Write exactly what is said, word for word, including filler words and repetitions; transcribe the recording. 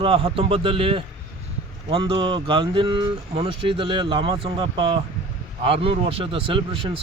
ಹತ್ತೊಂಬತ್ತಲ್ಲಿ ಒಂದು ಗಾಂಧಿನ್ ಮೊನಸ್ಟ್ರಿದಲ್ಲಿ ಲಾಮಾ ಚೊಂಗಪ್ಪ ಆರುನೂರು ವರ್ಷದ ಸೆಲೆಬ್ರೇಷನ್ಸ್.